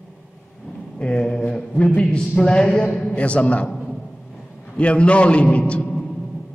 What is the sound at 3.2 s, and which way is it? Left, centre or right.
Speech, left.